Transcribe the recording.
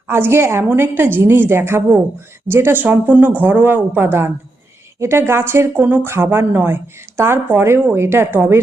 আজকে এমন একটা জিনিস দেখাবো যেটা সম্পূর্ণ ঘরোয়া উপাদান। এটা গাছের কোনো খাবার নয়, তারপরেও এটা টবের।